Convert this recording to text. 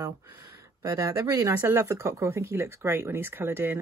But they're really nice. I love the cockerel. I think he looks great when he's coloured in.